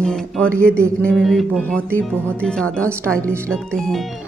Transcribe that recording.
और ये देखने में भी बहुत ही ज़्यादा स्टाइलिश लगते हैं।